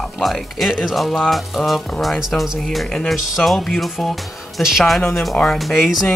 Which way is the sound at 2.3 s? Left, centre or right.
Left.